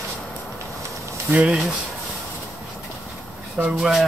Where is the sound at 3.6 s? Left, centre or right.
Right.